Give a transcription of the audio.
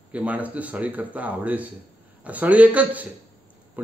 કે માણસને સળી કરતા આવડે છે. આ સળી એક જ છે. પણ